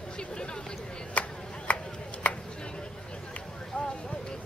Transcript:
She put it on like.